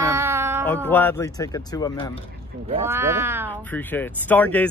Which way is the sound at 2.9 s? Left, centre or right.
Centre.